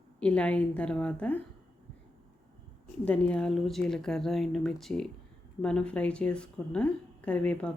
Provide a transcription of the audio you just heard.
ఇలా అయిన తర్వాత ధనియాలు, జీలకర్ర, ఎండుమిర్చి, మనం ఫ్రై చేసుకున్న కరివేపాకు.